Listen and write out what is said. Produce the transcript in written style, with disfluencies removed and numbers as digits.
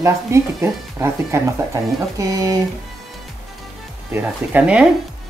Lastly kita rasakan masakan ni. Okey. Kita rasakan ya.